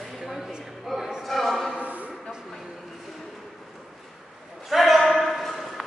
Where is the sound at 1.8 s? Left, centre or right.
Right.